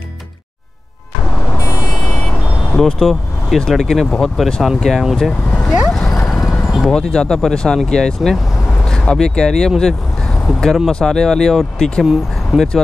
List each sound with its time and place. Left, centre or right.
1.6 s vehicle: left
2.0 s vehicle: centre
2.7 s speech: centre
5.9 s vehicle: centre
6.9 s speech: centre